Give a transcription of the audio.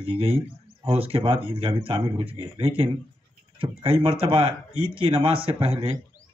की गई और उसके बाद ईदगाह भी तामीर हो चुकी है। लेकिन जब कई मरतबा ईद की नमाज से पहले।